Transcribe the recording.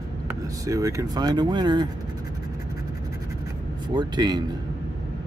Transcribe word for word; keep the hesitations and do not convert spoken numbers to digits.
Let's see if we can find a winner. fourteen.